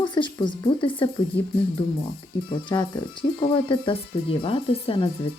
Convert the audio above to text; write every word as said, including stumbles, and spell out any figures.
Мусиш позбутися подібних думок і почати очікувати та сподіватися на.